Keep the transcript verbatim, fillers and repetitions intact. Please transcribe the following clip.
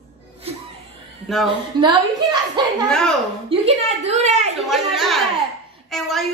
No. No, you cannot say that. No. You cannot do that. you So why you cannot do that. And why you